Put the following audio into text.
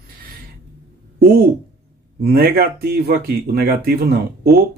O negativo aqui, o negativo não, o